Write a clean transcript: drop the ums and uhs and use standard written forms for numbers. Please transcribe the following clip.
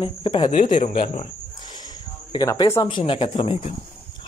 ඒක පැහැදිලිව තේරුම් ගන්න ඕනේ. ඒ කියන්නේ අපේ assumption එක ඇත්තට මේක.